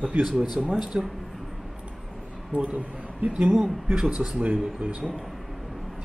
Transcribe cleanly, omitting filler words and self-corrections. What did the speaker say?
Описывается мастер, вот он, и к нему пишутся slave ы, то есть вот.